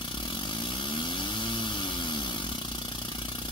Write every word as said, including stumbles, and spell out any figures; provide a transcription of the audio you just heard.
(no speech)